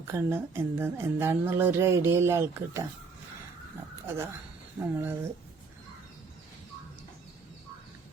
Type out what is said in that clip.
നോക്കണ്ട് എന്താണെന്നുള്ളൊരു idea ഇല്ല ആൾക്ക് കേട്ടാ. അപ്പം അതാ നമ്മളത്.